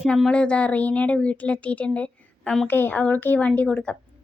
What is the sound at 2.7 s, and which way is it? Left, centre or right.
Speech, left.